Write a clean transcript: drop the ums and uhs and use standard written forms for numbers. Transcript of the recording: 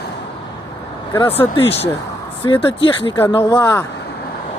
Красотища. Светотехника нова.